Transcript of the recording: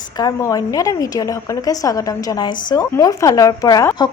নমস্কাৰ, মই অন্য এটা ভিডিঅ'লৈ সকলোকে স্বাগতম জনাইছোঁ। মোৰ ফালৰ পৰা।